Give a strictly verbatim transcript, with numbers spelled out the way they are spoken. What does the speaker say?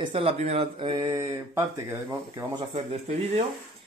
Esta es la primera eh, parte que, que vamos a hacer de este vídeo.